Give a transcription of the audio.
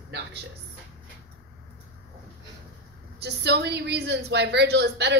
Noxious. Just so many reasons why Virgil is better.